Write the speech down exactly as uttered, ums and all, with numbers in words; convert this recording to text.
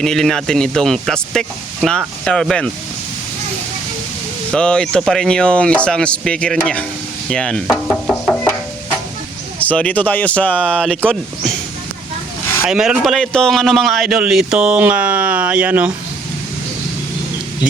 Pinili natin itong plastic na air vent. So ito pa rin yung isang speaker niya. Yan. So dito tayo sa likod. Ay, meron pala itong ano mga idol, itong uh, yan oh.